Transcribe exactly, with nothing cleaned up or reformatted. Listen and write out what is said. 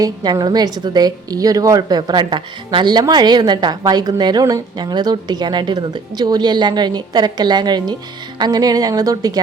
ഞങ്ങൾ മേടിച്ചത് ദേ ഈ ഒരു വാൾപേപ്പർ ആട്ടാ. നല്ല മഴയായിരുന്നു കേട്ടാ. വൈകുന്നേരമാണ് ഞങ്ങളിത് ഒട്ടിക്കാനായിട്ട് ഇരുന്നത്. ജോലിയെല്ലാം കഴിഞ്ഞ് തിരക്കെല്ലാം കഴിഞ്ഞ് അങ്ങനെയാണ് ഞങ്ങളിത് ഒട്ടിക്കാൻ.